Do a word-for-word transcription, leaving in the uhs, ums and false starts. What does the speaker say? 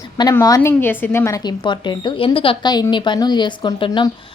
మనం మార్నింగ్ చేసిందే మనకి ఇంపార్టెంట్. ఎందుకక్క ఇన్ని పనులు చేసుకుంటున్నాం?